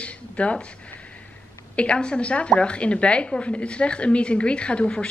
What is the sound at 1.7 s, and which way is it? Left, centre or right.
A woman's voice, left.